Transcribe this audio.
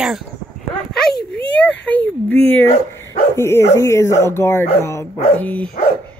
Hi, beer. Hi, beer. He is a guard dog, but he.